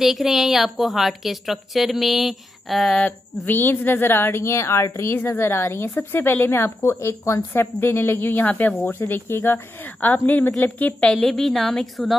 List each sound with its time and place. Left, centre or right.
0.0 s a woman's voice: centre
3.0 s speech: left
7.3 s speech: left
11.1 s a woman's voice: centre